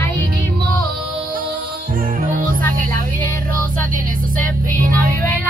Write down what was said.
Ay, cosa que la vida es rosa, tiene sus espinas, vive la